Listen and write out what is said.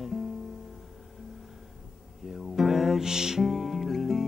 Yeah, where did she leave?